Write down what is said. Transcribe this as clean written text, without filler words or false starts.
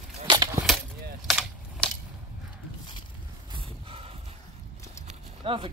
Yes. That was a